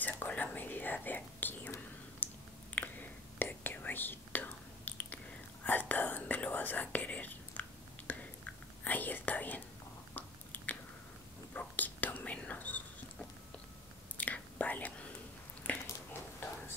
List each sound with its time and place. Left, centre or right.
0.0 s whispering: left
2.7 s whispering: left
10.1 s biting: left
11.5 s whispering: left
14.1 s whispering: centre
15.6 s a sound: left